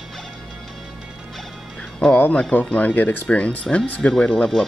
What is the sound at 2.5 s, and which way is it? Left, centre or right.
Speech, left.